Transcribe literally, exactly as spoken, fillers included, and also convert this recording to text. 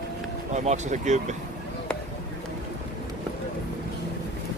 Noi maksoi se kymppi.